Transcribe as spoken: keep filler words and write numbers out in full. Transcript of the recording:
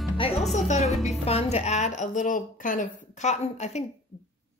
I also thought it would be fun to add a little kind of cotton, I think.